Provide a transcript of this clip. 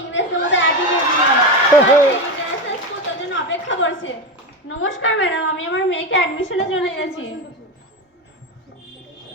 ইংরেজদের মতো অ্যাটিটিউড নিয়ে। ইন্টারন্যাশনাল স্কুল তোর জন্য অপেক্ষা করছে। নমস্কার ম্যাডাম, আমি আমার মেয়েকে অ্যাডমিশনের জন্য এনেছি।